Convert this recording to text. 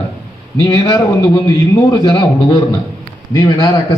ನೀವೇನಾರ ಒಂದು 200 ಜನ ಹುಡುಗರ್ನ ನೀವೇನಾರ.